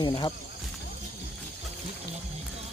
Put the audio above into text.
นี่นะครับ